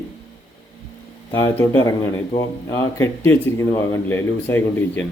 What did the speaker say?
താഴത്തോട്ട് ഇറങ്ങുകയാണ്. ഇപ്പോൾ ആ കെട്ടി വെച്ചിരിക്കുന്ന ഭാഗം കണ്ടില്ലേ, ലൂസായിക്കൊണ്ടിരിക്കുകയാണ്.